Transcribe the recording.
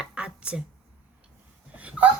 아침. 어?